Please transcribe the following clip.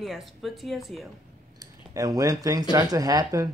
As footsy as you. And when things start to happen,